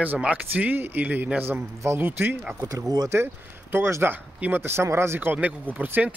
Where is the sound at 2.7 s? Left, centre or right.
Right.